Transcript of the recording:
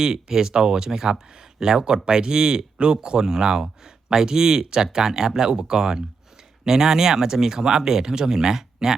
Play Store ใช่ไหมครับ แล้วกดไปที่รูปคนของเรา ไปที่จัดการแอปและอุปกรณ์ ในหน้าเนี่ยมันจะมีคำว่าอัปเดตท่านผู้ชมเห็นไหมเนี่ย